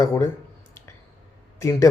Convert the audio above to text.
করে তিনটে।